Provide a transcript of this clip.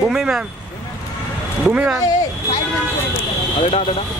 Bhumi ma'am, Bhumi ma'am.